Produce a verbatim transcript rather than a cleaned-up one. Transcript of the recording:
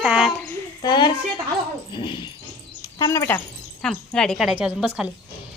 तर थांब ना बेटा, थांब, गाडी काढायची अजून, बस खाली.